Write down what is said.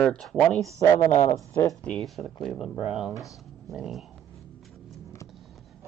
27 out of 50 for the Cleveland Browns. Mini.